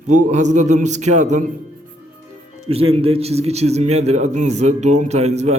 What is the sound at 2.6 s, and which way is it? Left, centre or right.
A man's voice, right.